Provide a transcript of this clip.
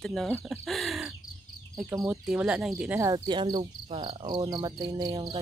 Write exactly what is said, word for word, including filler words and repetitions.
No? May kamuti. Wala na, hindi na healthy ang lupa. Oh, namatay na yung